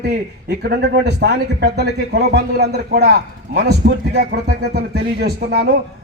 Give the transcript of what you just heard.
ఇక్కడ ఉన్నటువంటి స్థానిక పెద్దలకి, కుల బంధువులందరికీ కూడా మనస్ఫూర్తిగా కృతజ్ఞతలు తెలియజేస్తున్నాను.